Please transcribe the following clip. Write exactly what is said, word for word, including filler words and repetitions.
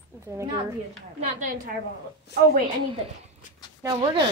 Vinegar. Not the entire bottle. Not the entire bottle. Oh wait, I need the. Now we're gonna.